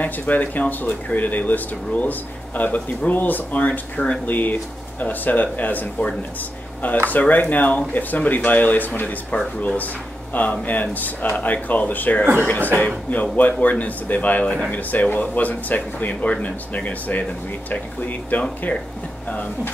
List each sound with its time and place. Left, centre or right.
0.0 s speech: left
14.4 s speech: left
14.7 s speech: left